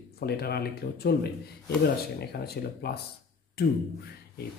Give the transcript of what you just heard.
ফলে এটা না লিখলেও চলবে। এবার আসেন, এখানে ছিল +2, এই।